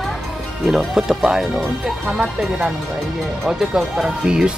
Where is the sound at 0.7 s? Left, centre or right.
Centre.